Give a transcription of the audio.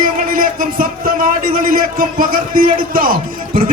ങ്ങളിലേക്കും സപ്തനാടുകളിലേക്കും പകർത്തിയെടുത്ത.